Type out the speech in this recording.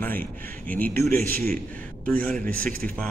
Night. And he do that shit 365.